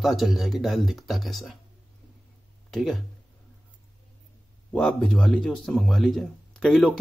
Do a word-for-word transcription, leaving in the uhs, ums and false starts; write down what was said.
पता चल जाए कि डायल दिखता कैसा है। ठीक है, वो आप भिजवा लीजिए, उससे मंगवा लीजिए। कई लोग।